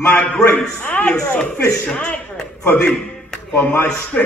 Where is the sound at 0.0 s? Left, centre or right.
Left.